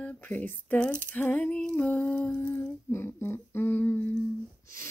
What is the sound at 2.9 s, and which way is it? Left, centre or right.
Humming, left.